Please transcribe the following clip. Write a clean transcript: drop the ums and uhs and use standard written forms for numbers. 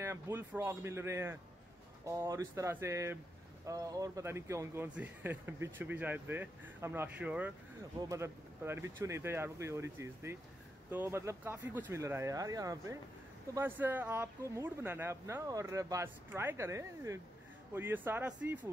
हैं, bull frog मिल रहे हैं और इस तरह से और पता नहीं कौन कौन सी बिच्छू भी शायद थे, I am not sure, वो मतलब पता नहीं बिच्छू नहीं थे यार, वो कोई और ही चीज़ थी। तो मतलब काफ़ी कुछ मिल रहा है यार यहाँ पे। तो बस आपको मूड बनाना है अपना और बस ट्राई करें। और ये सारा सी फूड।